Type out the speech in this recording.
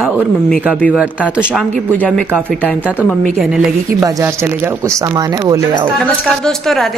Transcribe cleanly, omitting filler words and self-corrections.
और मम्मी का भी व्रत था। तो शाम की पूजा में काफी टाइम था, तो मम्मी कहने लगी कि बाजार चले जाओ, कुछ सामान है वो ले आओ। नमस्कार दोस्तों, राधे।